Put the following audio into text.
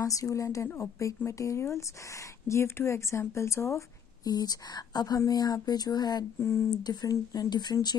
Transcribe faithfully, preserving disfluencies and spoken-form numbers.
Translucent and opaque materials. Give two examples of each. अब हमें यहाँ पे जो है डिफरेंट डिफरेंशिएट।